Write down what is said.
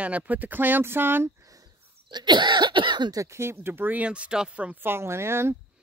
And I put the clamps on to keep debris and stuff from falling in.